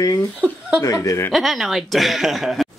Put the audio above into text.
No, you didn't. No, I didn't.